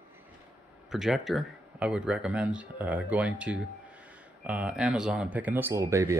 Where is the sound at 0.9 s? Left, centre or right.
Centre.